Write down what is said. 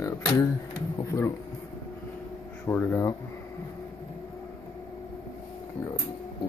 Up here, hopefully I don't short it out. Go ahead and